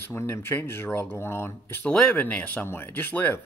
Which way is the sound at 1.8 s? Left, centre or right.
Left.